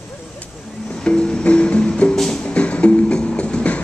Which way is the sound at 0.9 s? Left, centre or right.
Centre.